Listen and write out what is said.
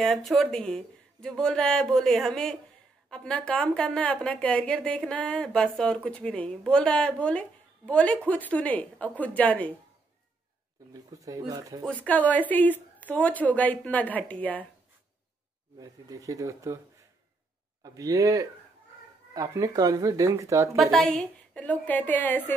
अब छोड़ दिए, जो बोल रहा है बोले, हमें अपना काम करना है, अपना कैरियर देखना है बस, और कुछ भी नहीं। बोल रहा है बोले बोले, खुद सुने और खुद जाने। तो बिल्कुल सही बात है। उसका वैसे ही सोच होगा इतना घटिया। वैसे देखिए दोस्तों, अब ये अपने कॉन्फिडेंस के साथ बताइए, लोग कहते हैं ऐसे।